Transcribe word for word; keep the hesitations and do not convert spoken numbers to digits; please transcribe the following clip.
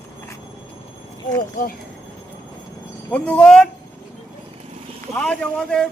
বন্ধুগণ, আজ আমাদের।